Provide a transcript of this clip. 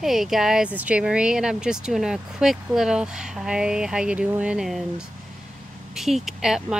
Hey guys, it's JMarie, and I'm just doing a quick little hi, how you doing, and peek at my